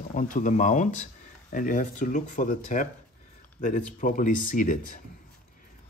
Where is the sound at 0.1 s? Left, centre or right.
Left.